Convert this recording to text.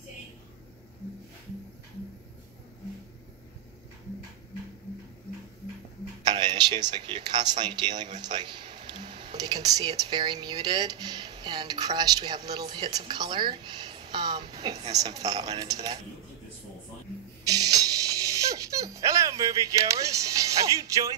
Kind of an issue is like you're constantly dealing with like. You can see it's very muted and crushed. We have little hits of color. You know, some thought went into that. Hello, moviegoers. Have you joined?